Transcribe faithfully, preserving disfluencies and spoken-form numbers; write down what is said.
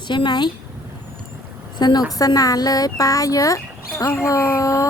ใช่ไหม สนุกสนานเลยปลาเยอะ โอ้โห